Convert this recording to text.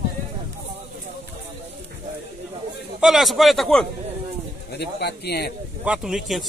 Olha, essa parede tá quanto? Vende por 4.500. 4.500.